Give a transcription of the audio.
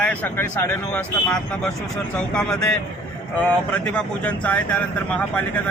आहे. सकाळी 9:30 वाजता महात्मा बसवेश्वर चौकामध्ये प्रतिमा पूजनचा आहे. त्यानंतर महापालिकेचा.